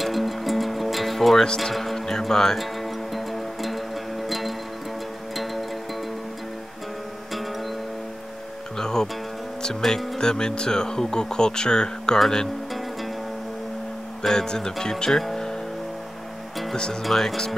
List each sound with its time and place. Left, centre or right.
0.0 s music: centre
1.6 s speech: centre
2.6 s music: centre
8.7 s music: centre
9.8 s speech: centre
14.2 s speech: left
16.7 s speech: left
17.0 s speech: centre